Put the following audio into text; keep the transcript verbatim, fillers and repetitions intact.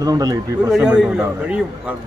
ഒരു കഴിയാതെയില്ല, കഴിയും.